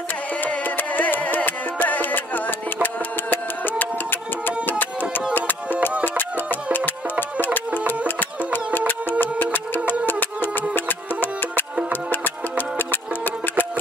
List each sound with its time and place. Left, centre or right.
0.7 s music: left
6.0 s music: left
9.2 s music: left